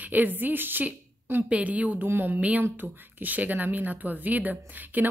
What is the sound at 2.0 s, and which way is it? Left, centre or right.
Speech, right.